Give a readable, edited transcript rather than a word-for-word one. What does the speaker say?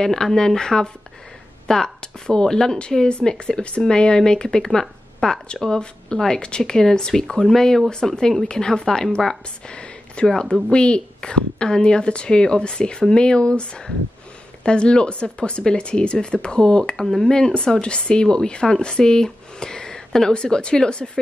And then have that for lunches, mix it with some mayo, make a big batch of like chicken and sweetcorn mayo or something. We can have that in wraps throughout the week, and the other two obviously for meals. There's lots of possibilities with the pork and the mince. I'll just see what we fancy. Then I also got two lots of